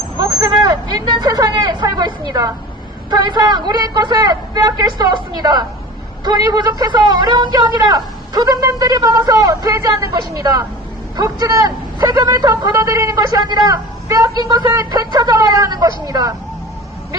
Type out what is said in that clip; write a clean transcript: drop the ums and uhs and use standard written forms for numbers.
목숨을 잃는 세상에 살고 있습니다. 더 이상 우리의 것을 빼앗길 수 없습니다. 돈이 부족해서 어려운 게 아니라 도둑놈들이 많아서 되지 않는 것입니다. 복지는 세금을 더 걷어들이는 것이 아니라 빼앗긴 것을 되찾아와야 하는 것입니다.